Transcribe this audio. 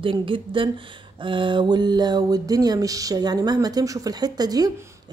جدا، والدنيا مش يعني مهما تمشوا في الحتة دي.